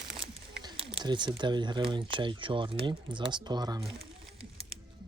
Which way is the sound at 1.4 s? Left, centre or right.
Centre.